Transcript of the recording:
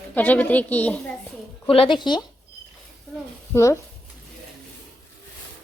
ওটার ভিতরে কি? খোলা দেখি। হুম।